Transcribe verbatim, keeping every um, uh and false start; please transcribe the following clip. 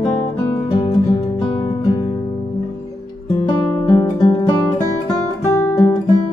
(no speech)